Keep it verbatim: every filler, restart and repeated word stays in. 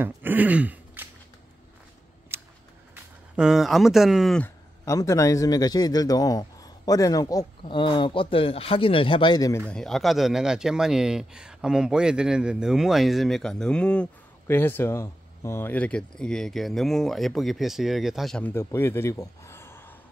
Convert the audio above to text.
어, 아무튼 아무튼 아니습니까? 저희들도 올해는 꼭 어, 꽃들 확인을 해봐야 됩니다. 아까도 내가 잼만이 한번 보여드렸는데 너무 아니습니까? 너무 그래서 어, 이렇게 이게, 이게 너무 예쁘게 피어서 이렇게 다시 한번 더 보여드리고.